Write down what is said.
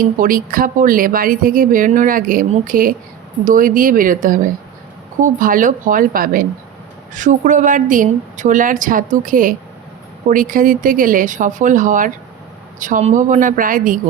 পরীক্ষা পড়লে বাড়ি থেকে বেরোনোর আগে মুখে দই দিয়ে বেরোতে হবে, খুব ভালো ফল পাবেন। শুক্রবার দিন ছোলার ছাতু খেয়ে পরীক্ষা দিতে গেলে সফল হওয়ার সম্ভাবনা প্রায় দ্বিগুণ।